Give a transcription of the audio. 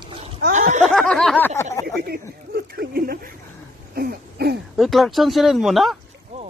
Uy, Clarkson, silin mo na? Oo.